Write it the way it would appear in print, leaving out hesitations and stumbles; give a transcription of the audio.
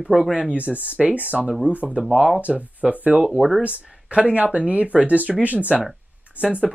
Program uses space on the roof of the mall to fulfill orders, cutting out the need for a distribution center. Since the